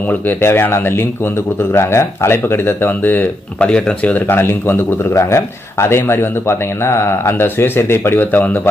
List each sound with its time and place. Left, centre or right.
0.1 s speech: left
3.7 s speech: centre
4.4 s speech: left
5.1 s speech: left